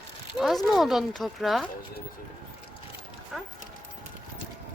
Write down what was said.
Az mı oldu onun toprağı?